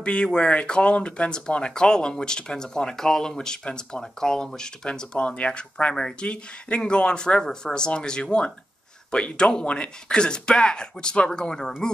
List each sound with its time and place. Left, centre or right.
0.0 s speech: left